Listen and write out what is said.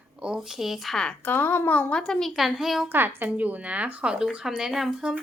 โอเคค่ะ ก็มองว่าจะมีการให้โอกาสกันอยู่นะ ขอดูคำแนะนำเพิ่ม